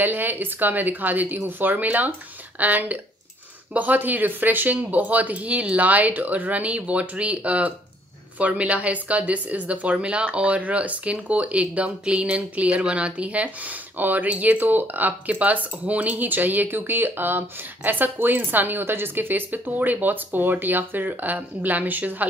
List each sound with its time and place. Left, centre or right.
0.0 s speech: right